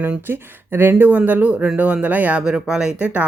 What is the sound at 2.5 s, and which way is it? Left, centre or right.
Speech, centre.